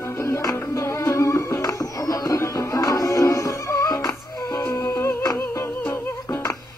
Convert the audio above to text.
Me up and down, and I think you are so sexy.